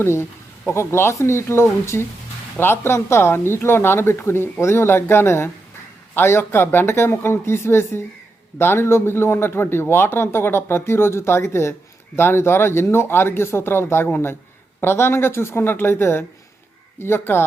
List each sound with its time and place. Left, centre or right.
0.0 s speech: left